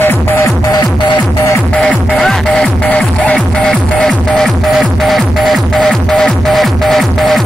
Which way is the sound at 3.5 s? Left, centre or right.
Centre.